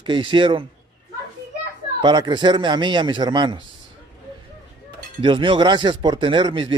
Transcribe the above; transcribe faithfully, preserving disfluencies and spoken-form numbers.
Que hicieron para crecerme a mí y a mis hermanos. Dios mío, gracias por tener mis